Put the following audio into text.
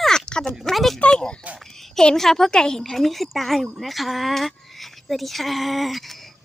ากค่ะแต่ไม่ได้ใกล้ เห็นค่ะพ่อไก่เห็นค่ะนี่คือตาหนูนะคะ สวัสดีค่ะ